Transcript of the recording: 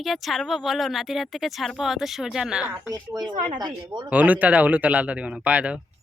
কি আর ছাড়বো বলো, নাতির হাত থেকে ছাড়বো অত সোজা না। হলুদটা দাও, হলুদটা, লালটা দিও না, পায়ে দাও।